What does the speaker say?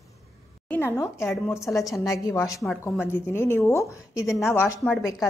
ನಾನು 2-3 ಸಲ ಚೆನ್ನಾಗಿ ವಾಶ್ ಮಾಡ್ಕೊಂಡು ಬಂದಿದ್ದೀನಿ. ನೀವು ಇದನ್ನು ವಾಶ್ ಮಾಡಬೇಕಾದ್ರೆ.